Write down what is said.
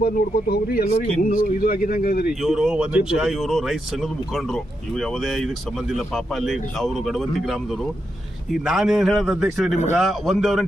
ನೋಡ್ಕೊತ ಹೋಗ್ರಿ, ಎಲ್ಲರಿಗೂ ಹುಣ್ಣು ಇದು ಆಗಿದಂಗ ಅದ್ರಿ. ಇವರು ಒಂದ್ ನಿಮಿಷ, ಇವರು ರೈತ ಸಂಘದ ಮುಖಂಡರು. ಇವ್ರು ಯಾವುದೇ ಇದಕ್ಕೆ ಸಂಬಂಧ ಇಲ್ಲ. ಪಾಪ ಅಲ್ಲಿ ಅವರು ಗಡವಂತಿ ಗ್ರಾಮದವರು. ಈಗ ನಾನೇನ್ ಹೇಳೋದು ಅಧ್ಯಕ್ಷರೇ, ನಿಮ್ಗ ಒಂದೇವ್ರ.